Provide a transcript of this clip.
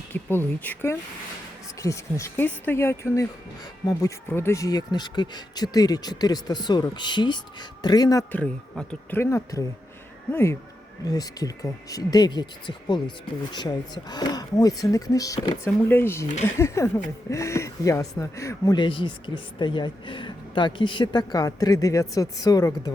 Такі полички. Скрізь книжки стоять у них. Мабуть, в продажі є книжки 4 446, 3 на 3. А тут 3 на 3. Ну і скільки? 9 цих полиць, виходить. Ой, це не книжки, це муляжі. Ясно, муляжі скрізь стоять. Так, і ще така 3942.